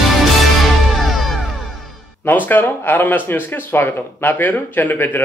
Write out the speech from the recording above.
నమస్కారం, RMS news కి స్వాగతం. నా పేరు చెన్ను పెద్దిరాజు.